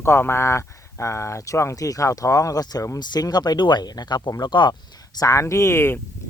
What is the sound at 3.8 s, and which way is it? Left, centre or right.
Speech, left.